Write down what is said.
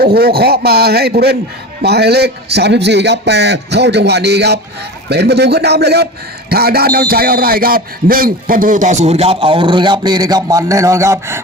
โอ้โหเคาะมาให้ผู้เล่นหมายเลข34ครับแปรเข้าจังหวะนี้ครับ เป็นประตูขึ้นนำเลยครับทางด้านน้ำใจอะไรครับ1-0ครับเอาเลยครับนี่นะครับมันแน่นอนครับ